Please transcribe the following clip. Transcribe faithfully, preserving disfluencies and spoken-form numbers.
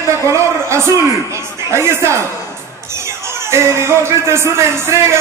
Color azul. Ahí está. El golpe, esta es una entrega.